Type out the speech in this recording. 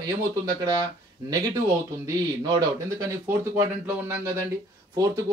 ఏమవుతుంది అక్కడ? నెగిటివ్ అవుతుంది, నో డౌట్. ఎందుకని? ఫోర్త్ క్వాడ్రంట్లో ఉన్నాం కదండి. ఫోర్త్.